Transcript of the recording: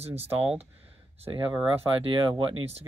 Installed, so you have a rough idea of what needs to